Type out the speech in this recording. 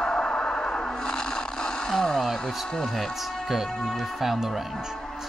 Alright, we've scored hits. Good, we've found the range.